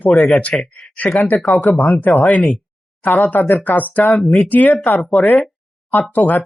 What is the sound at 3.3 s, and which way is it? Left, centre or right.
Speech, left.